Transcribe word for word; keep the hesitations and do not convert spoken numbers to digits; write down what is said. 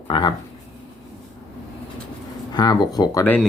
นะครับ ห้าบวกหกก็ได้